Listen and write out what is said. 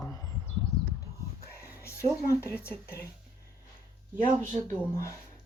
Так, 7:33. Я вже вдома.